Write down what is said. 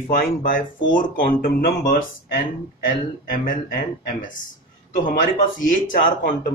Defined by four quantum numbers n, l, ml and ms। तो हमारे पास ये चार क्वांटम